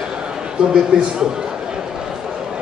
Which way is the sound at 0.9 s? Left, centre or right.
Right.